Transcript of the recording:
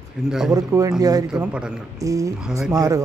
അവർക്ക് വേണ്ടിയായിരിക്കണം ഈ സ്മാരകം.